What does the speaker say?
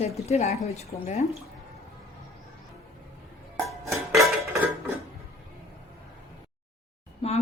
சேர்த்துட்டு வேக வச்சுக்கோங்க.